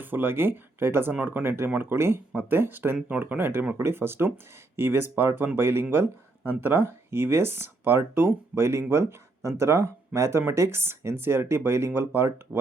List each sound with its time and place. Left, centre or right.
0.0 s speech: right